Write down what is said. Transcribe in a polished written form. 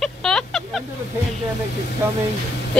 The end of the pandemic is coming.